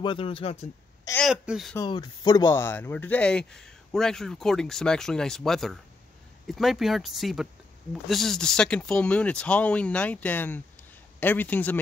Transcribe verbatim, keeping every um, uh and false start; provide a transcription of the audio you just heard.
Weather in Wisconsin, episode forty-one, where today we're actually recording some actually nice weather. It might be hard to see, but this is the second full moon. It's Halloween night, and everything's amazing.